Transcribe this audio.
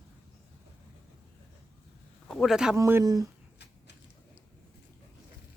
กูจะทำมึน